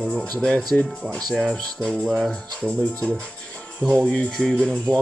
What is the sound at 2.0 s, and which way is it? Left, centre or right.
Speech, centre.